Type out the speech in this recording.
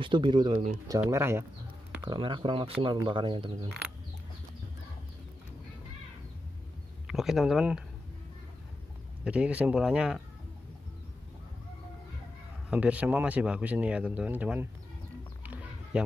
Itu biru teman-teman, jangan merah ya. Kalau merah kurang maksimal pembakarannya teman-teman. Oke teman-teman, jadi kesimpulannya hampir semua masih bagus ini ya teman-teman, cuman yang